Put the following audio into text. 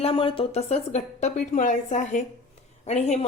मळतो तसंच घट्ट पीठ मळायचं आहे आणि हे.